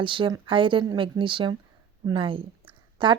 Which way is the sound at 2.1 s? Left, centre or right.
Right.